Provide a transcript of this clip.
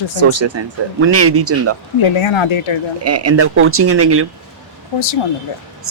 Social science. മുന്നേ എഴുതിയിട്ടുണ്ടോ? ഇല്ല, ഞാൻ ആദ്യമായിട്ട് എഴുതുകയാണ്. എന്താ കോച്ചിങ് എന്തെങ്കിലും? കോച്ചിങ് ഒന്നുമില്ല.